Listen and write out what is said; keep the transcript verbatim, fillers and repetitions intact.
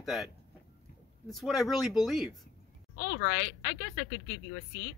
That. It's what I really believe. All right, I guess I could give you a seat.